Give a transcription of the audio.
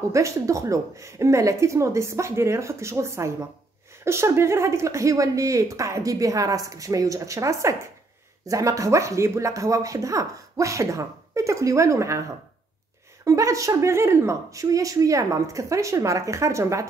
وباش تدخلوا. اما لا كي تنوضي الصباح ديري روحك شغل صايمه، اشربي غير هذيك القهيوه اللي تقعدي بها راسك باش ما يوجعكش راسك، زعما قهوة حليب ولا قهوة وحدها وحدها، ما تاكلي والو معاها. من بعد شربي غير الماء شوية شوية، ما تكثريش الماء، راكي خارجه من بعد.